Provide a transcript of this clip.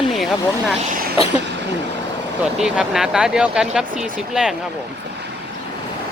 นี่ครับผมนะ สวัสดีครับหน้าตาเดียวกันกับ40แรงครับผม